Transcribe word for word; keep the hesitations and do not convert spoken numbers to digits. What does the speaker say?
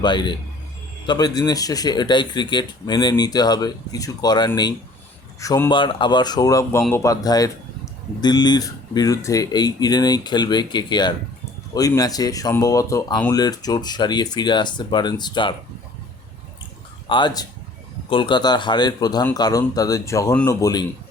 বাইরে। তবে দিনের শেষে এটাই ক্রিকেট, মেনে নিতে হবে, কিছু করার নেই। সোমবার আবার সৌরভ গঙ্গোপাধ্যায়ের দিল্লির বিরুদ্ধে এই ইডেনেই খেলবে কেকেআর। ওই ম্যাচে সম্ভবত আঙুলের চোট সারিয়ে ফিরে আসতে পারেন স্টার্ক। আজ কলকাতার হারের প্রধান কারণ তাদের জঘন্য বোলিং।